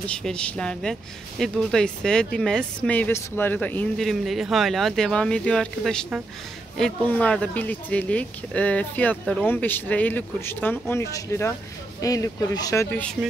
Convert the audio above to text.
Alışverişlerde. Evet, burada ise Dimes meyve suları da indirimleri hala devam ediyor arkadaşlar. Evet, bunlar da 1 litrelik fiyatları 15 lira 50 kuruştan 13 lira 50 kuruşa düşmüş.